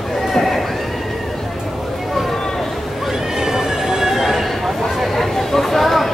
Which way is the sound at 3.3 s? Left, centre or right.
Centre.